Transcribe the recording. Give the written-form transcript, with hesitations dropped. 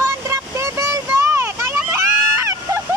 Drop devil, be! Kaya mo yan!